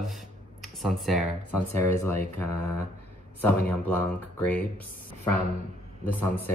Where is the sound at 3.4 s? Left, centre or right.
Centre.